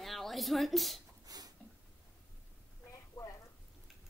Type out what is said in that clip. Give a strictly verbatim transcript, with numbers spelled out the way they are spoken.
That always went. Meh, whatever.